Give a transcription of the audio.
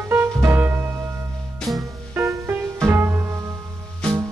(no speech)